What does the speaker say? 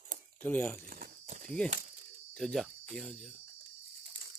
चलो यहाँ से, ठीक है, चल जा यहाँ जा।